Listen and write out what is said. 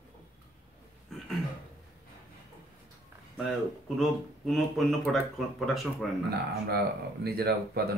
মানে কোনো পণ্য প্রোডাকশন করেন না? না, আমরা নিজেরা উৎপাদন।